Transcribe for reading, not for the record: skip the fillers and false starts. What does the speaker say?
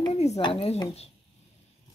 Harmonizar, né, gente?